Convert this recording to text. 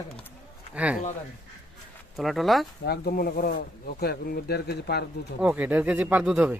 হ্যাঁ, তোলা টোলা একদম মনে করো ওকে, এখন 1.5 কেজি পার দুধ হবে। ওকে, 1.5 কেজি পার দুধ হবে।